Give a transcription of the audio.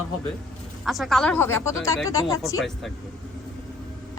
হবে। আচ্ছা, কালার হবে। আপাতত একটা দেখাচ্ছি। প্রাইস থাকবে।